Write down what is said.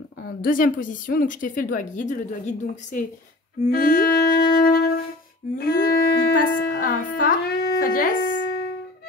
En deuxième position, donc je t'ai fait le doigt guide. Le doigt guide, donc c'est Mi, Mi, il passe à un Fa, Fa dièse.